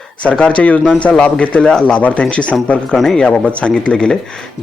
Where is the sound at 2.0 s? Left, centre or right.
Left.